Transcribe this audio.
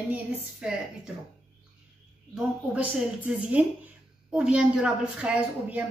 يعني نصف لتر. Donc وباش التزيين ou bien نديروها بال fraise ou bien.